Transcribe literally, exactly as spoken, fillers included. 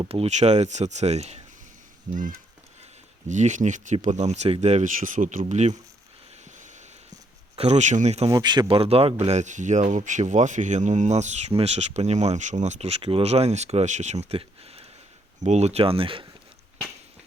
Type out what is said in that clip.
Получається, цей. м, Їхніх, типу, там цих дев'ять тисяч шістсот рублів. Короче, в них там вообще бардак, блядь, я вообще в афиге. Ну, у нас ж- ми ще ж розуміємо, що у нас трошки урожайність краще, ніж в тих болотяних.